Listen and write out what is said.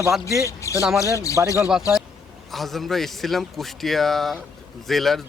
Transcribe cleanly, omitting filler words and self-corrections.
বাদ দিয়ে যেন আমাদের বাড়িঘর বাঁচায়। আজ আমরা এসেছিলাম কুষ্টিয়া জেলার।